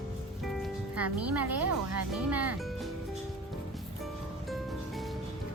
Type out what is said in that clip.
หามีมาเร็ว หามีมา